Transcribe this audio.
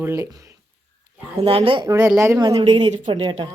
ഉള്ളി. എന്താണ്ട് ഇവിടെ എല്ലാവരും വന്ന് ഇവിടെ ഇങ്ങനെ ഇരിപ്പുണ്ട് കേട്ടോ.